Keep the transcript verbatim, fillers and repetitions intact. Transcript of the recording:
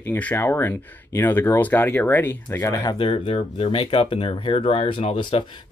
A shower, and you know the girls got to get ready. They got to right. have their, their, their makeup and their hair dryers and all this stuff.